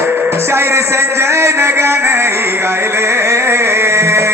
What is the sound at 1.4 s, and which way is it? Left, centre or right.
Music, right.